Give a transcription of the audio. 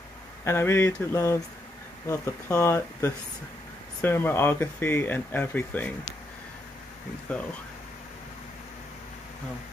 And I really do love the plot, the cinematography, and everything. So.